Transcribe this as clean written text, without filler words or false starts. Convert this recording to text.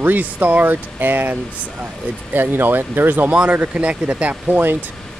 Restart, and you know, there is no monitor connected at that point.